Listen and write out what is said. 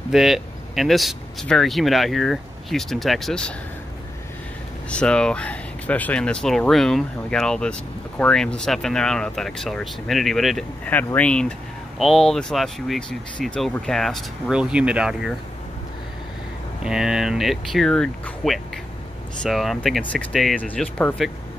That, and this, it's very humid out here, Houston, Texas. So, especially in this little room, and we got all this aquariums and stuff in there. I don't know if that accelerates humidity, but it had rained all this last few weeks. You can see it's overcast, real humid out here. And it cured quick. So I'm thinking 6 days is just perfect.